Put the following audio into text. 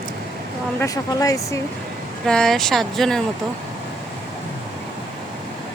তো আমরা সকলে আইছি প্রায় 7 জনের মতো।